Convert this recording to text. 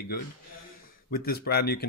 Good. With this brand you can